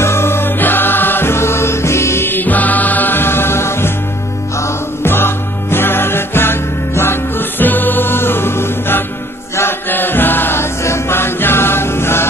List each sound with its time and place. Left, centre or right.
0.0 s music: left